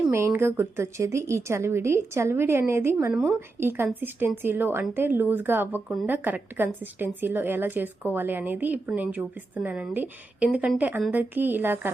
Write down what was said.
మెయిన్గా గుర్తొచ్చేది ఈ చలివిడి. చలివిడి అనేది మనము ఈ కన్సిస్టెన్సీలో అంటే లూజ్గా అవ్వకుండా కరెక్ట్ కన్సిస్టెన్సీలో ఎలా చేసుకోవాలి అనేది ఇప్పుడు నేను చూపిస్తున్నానండి. ఎందుకంటే అందరికీ ఇలా